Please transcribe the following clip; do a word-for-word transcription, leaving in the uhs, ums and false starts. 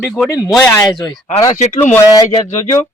ગોડી મોય આયા જોઈશ. હારા કેટલું મોય આવી જાય જોજો.